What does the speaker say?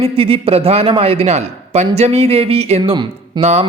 തിഥി പ്രധാനമായതിനാൽ പഞ്ചമി ദേവി എന്നും നാമം.